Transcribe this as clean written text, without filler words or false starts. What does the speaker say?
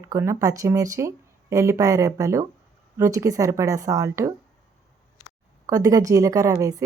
పెట్టుకున్న పచ్చిమిర్చి, ఎల్లిపాయ రెబ్బలు, రుచికి సరిపడా సాల్ట్, కొద్దిగా జీలకర్ర వేసి.